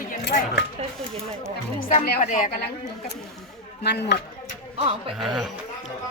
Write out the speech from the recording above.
ซ้ำปลาแดกกำลังหุงกับ มันหมด อ๋อไป